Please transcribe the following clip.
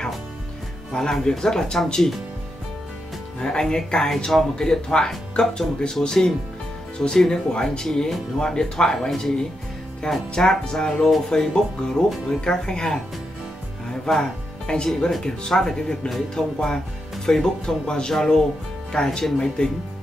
Học và làm việc rất là chăm chỉ. Đấy, anh ấy cài cho một cái điện thoại, cấp cho một cái số sim đấy của anh chị ấy, đúng không ạ? Điện thoại của anh chị ấy. Thế là chat, Zalo, Facebook, group với các khách hàng. Đấy, và anh chị có thể kiểm soát được cái việc đấy thông qua Facebook, thông qua Zalo, cài trên máy tính.